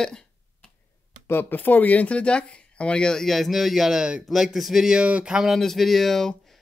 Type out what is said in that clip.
But before we get into the deck, I want to let you guys know you got to like this video, comment on this video.